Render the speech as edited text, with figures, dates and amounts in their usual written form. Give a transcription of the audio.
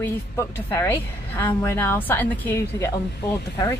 We've booked a ferry and we're now sat in the queue to get on board the ferry.